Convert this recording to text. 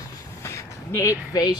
Nate.